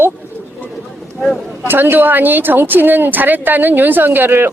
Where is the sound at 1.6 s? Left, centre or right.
Right.